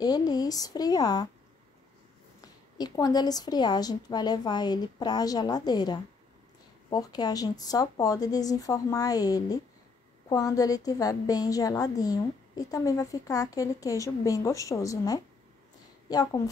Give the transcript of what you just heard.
Ele esfriar. E quando ele esfriar, a gente vai levar ele para a geladeira, porque a gente só pode desenformar ele quando ele estiver bem geladinho e também vai ficar aquele queijo bem gostoso, né? E ó como